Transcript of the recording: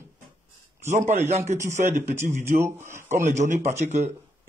Ce ne sont pas les gens que tu fais des petites vidéos comme les Johnny Pacheco.